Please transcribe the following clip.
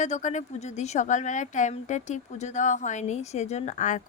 দোকানে পুজো দিই, সকালবেলার টাইমটা ঠিক পুজো দেওয়া হয়নি, সেজন্য।